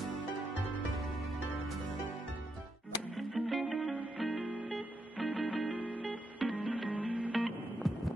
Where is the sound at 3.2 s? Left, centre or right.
Centre.